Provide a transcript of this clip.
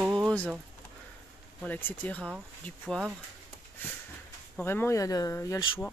Rose, voilà, etc. Du poivre. Vraiment, il y a le choix.